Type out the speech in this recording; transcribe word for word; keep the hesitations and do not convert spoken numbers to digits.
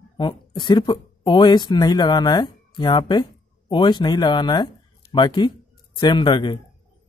सिर्फ O H नहीं लगाना है, यहाँ पे ओ एच नहीं लगाना है, बाकी सेम ड्रग है।